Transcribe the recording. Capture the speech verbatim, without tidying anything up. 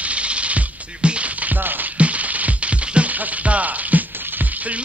في البيت صداع، في الزنقة صداع. في.